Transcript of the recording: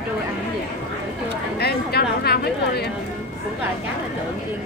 Trưa ăn cái gì? Em cho đổ rau hết vô đi. Cũng là cá là trộn chiên.